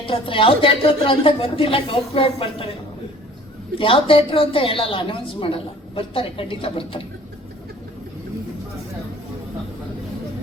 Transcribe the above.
ಹತ್ರ, ಯಾವ ಥಿಯೇಟ್ರ್ ಹತ್ರ ಅಂತ ಗೊತ್ತಿಲ್ಲ, ಗೌಪ್ಯವಾಗಿ ಬರ್ತಾರೆ. ಯಾವ ಥಿಯೇಟ್ರು ಅಂತ ಹೇಳಲ್ಲ, ಅನೌನ್ಸ್ ಮಾಡಲ್ಲ. ಬರ್ತಾರೆ, ಖಂಡಿತ ಬರ್ತಾರೆ.